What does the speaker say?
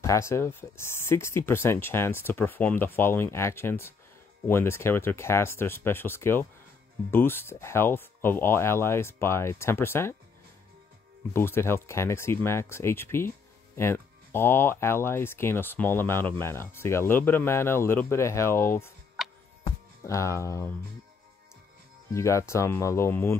Passive, 60% chance to perform the following actions when this character casts their special skill. Boost health of all allies by 10%. Boosted health can exceed max HP. And all allies gain a small amount of mana. So you got a little bit of mana, a little bit of health. You got some little moon